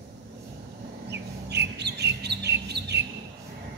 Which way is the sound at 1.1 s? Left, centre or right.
Right.